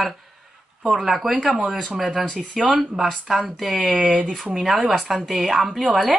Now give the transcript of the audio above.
Por la cuenca, modo de sombra de transición, bastante difuminado y bastante amplio, ¿vale?